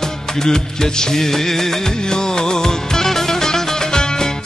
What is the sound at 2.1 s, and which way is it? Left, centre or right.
Music, left.